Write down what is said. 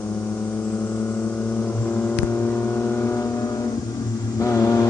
(no speech)